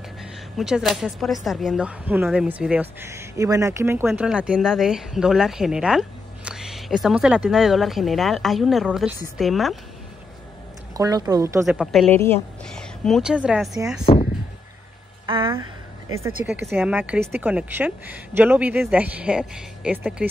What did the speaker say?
Muchas gracias por estar viendo uno de mis videos. Y bueno, aquí me encuentro en la tienda de Dólar General. Estamos en la tienda de Dólar General. Hay un error del sistema con los productos de papelería. Muchas gracias a esta chica que se llama Christy Connection. Yo lo vi desde ayer. Esta Christy.